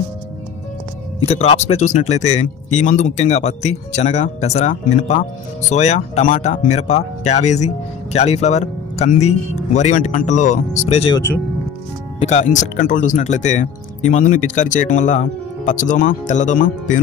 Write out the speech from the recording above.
ఇక crop spray చూసినట్లయితే ఈ మందు ముఖ్యంగా పత్తి, శనగ, పెసర, మినప, సోయా, టమాటా, మిరప, క్యాబేజీ, క్యాలీఫ్లవర్, కంది, వరి వంటి పంటల్లో స్ప్రే చేయవచ్చు. ఇక ఇన్సెక్ట్ కంట్రోల్ చూసినట్లయితే ఈ మందుని పిచికారీ చేయడం వల్ల పచ్చదోమ, తెల్లదోమ, పేను.